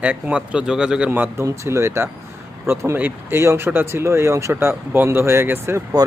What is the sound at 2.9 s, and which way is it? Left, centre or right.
Speech, right.